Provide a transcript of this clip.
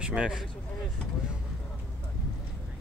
Śmiech.